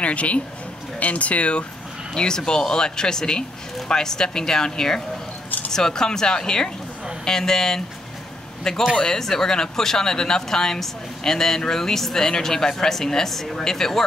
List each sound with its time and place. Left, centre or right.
0.0 s speech: left
2.1 s speech: left
8.9 s speech: left